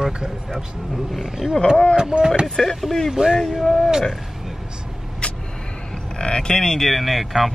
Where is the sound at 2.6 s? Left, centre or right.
Centre.